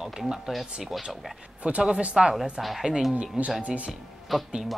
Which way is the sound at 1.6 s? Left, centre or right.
Right.